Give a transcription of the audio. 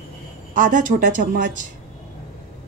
आधा छोटा चम्मच।